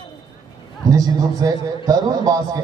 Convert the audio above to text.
निश्चित रूप से तरुण बास्के।